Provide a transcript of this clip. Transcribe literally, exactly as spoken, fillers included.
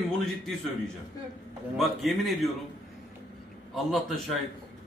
Bunu ciddi söyleyeceğim. Bak yemin ediyorum. Allah da şahit.